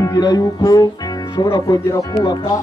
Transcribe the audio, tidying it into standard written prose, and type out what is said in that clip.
Kubwira yuko ushobora kongera kubaka.